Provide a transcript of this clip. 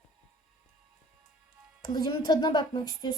Kılıcımın tadına bakmak istiyorsan.